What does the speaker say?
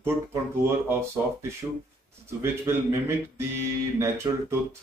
Good contour of soft tissue, which will mimic the natural tooth.